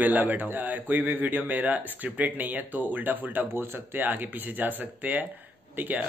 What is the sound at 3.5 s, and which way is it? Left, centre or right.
Speech, right.